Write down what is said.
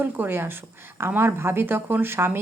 করে আসো। আমার ভাবি তখন স্বামী।